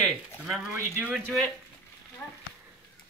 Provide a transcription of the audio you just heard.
Okay, remember what you do into it? Yeah.